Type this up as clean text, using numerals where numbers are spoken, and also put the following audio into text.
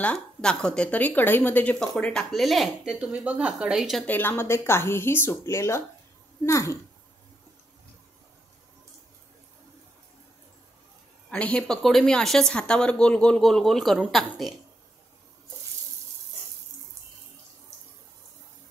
दाखवते. तरी कढईमध्ये जे पकोडे टाकलेले आहेत ते तुम्ही बघा, कढईच्या तेलामध्ये काहीही सुटलेलं नाही. आणि हे पकोडे मी असेच हातावर गोल गोल गोल गोल करून टाकते.